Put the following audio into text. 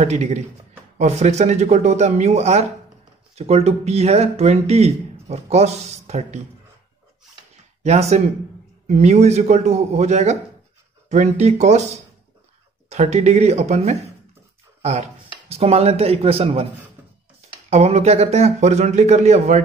30 degree और friction is equal to होता है mu R equal to P है 20 और कॉस 30। यहाँ से mu is equal to हो जाएगा 20 कॉस 30 डिग्री अपन में आर। इसको मान लेते हैं इक्वेशन 1। अब हम लोग क्या करते हैं, हॉरिजॉन्टली कर लिया,